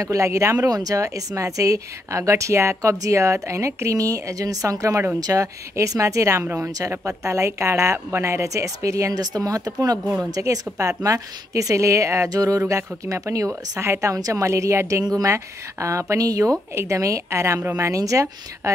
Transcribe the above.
को लागि राम्रो हुन्छ। यसमा चाहिँ गठिया, कब्जियत हैन, कृमि जुन संक्रमण हुन्छ यसमा चाहिँ राम्रो हुन्छ। र पत्तालाई काढा बनाएर चाहिँ एस्पेरियन जस्तो महत्त्वपूर्ण गुण हुन्छ कि यसको पातमा, त्यसैले ज्वरो रुगाखोकीमा पनि यो सहायता हुन्छ। मलेरिया, डेङ्गुमा पनि यो एकदमै राम्रो मानिन्छ।